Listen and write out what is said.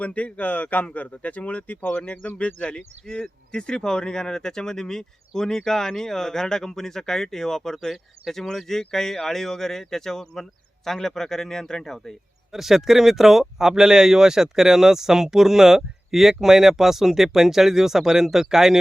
पण ते काम करतं. त्याच्यामुळे ती फवारणी एकदम बेस्ट झाली. ती तिसरी फवारणी घेणार आहे, त्याच्यामध्ये मी कोनिका आणि घरडा कंपनीचं काईट हे वापरतोय. त्याच्यामुळे जे काही आळी वगैरे त्याच्यावर पण चांगल्या प्रकारे नियंत्रण ठेवता येईल. तर शेतकरी मित्र हो, आपल्याला या युवा शेतकऱ्यानं संपूर्ण एक महिन्यापासून ते 45 दिवसापर्यंत काय